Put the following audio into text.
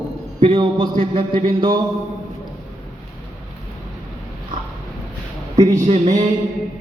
প্রিয় উপস্থিত নেতৃবৃন্দ, 30শে মে।